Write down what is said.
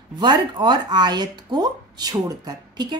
वर्ग और आयत को छोड़कर, ठीक है।